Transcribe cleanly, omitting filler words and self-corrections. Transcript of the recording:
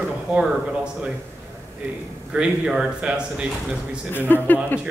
Of a horror, but also a graveyard fascination as we sit in our lawn